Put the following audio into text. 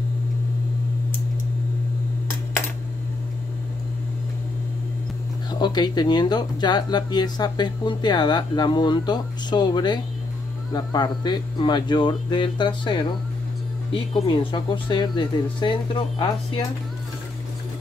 Ok, teniendo ya la pieza pespunteada, la monto sobre la parte mayor del trasero y comienzo a coser desde el centro hacia